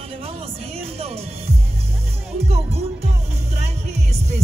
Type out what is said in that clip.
Donde vamos viendo un conjunto, un traje especial.